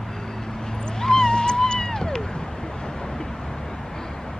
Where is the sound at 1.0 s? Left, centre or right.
Centre.